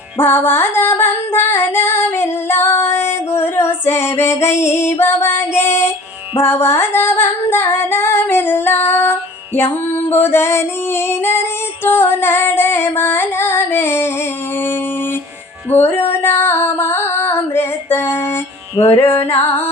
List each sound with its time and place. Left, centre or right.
0.2 s female singing: left
15.7 s female singing: left